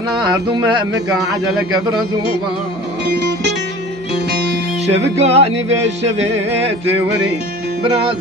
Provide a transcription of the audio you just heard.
Herdu memika eceleke bira zûva. Şevika nîvê şevê tê werî bira.